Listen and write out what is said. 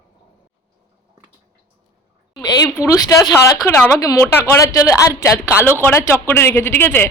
এই পুরুষটা সারাক্ষণ আমাকে মোটা করার জন্য আর কালো করার চক্করে রেখেছে, ঠিক আছে?